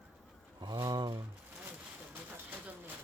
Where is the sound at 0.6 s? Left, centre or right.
Right.